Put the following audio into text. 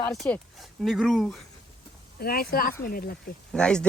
400. निगरू. Rice 8 minute लागते. गाईस.